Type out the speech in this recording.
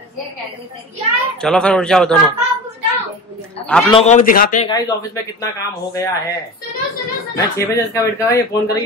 चलो फिर उठ जाओ दोनों। आप लोगों को भी दिखाते हैं गाइस ऑफिस में कितना काम हो गया है। मैं 6 बजे इसका वेट कर रहा हूँ, ये फोन करेगी।